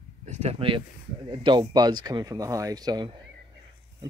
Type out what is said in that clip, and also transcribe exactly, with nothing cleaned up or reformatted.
There's definitely a, a dull buzz coming from the hive, so I'm